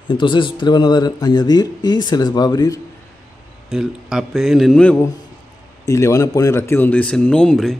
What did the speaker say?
Entonces ustedes van a dar añadir y se les va a abrir el APN nuevo y le van a poner aquí donde dice nombre.